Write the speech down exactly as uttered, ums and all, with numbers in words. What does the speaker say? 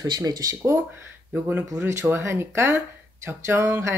조심해 주시고, 요거는 물을 좋아하니까 적정한.